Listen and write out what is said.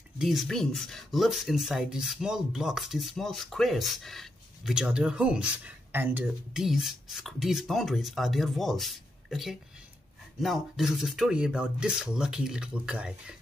These beings lives inside these small blocks, these small squares, which are their homes, and these boundaries are their walls. Okay? Now, this is a story about this lucky little guy.